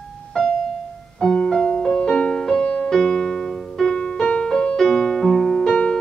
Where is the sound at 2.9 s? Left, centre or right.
Centre.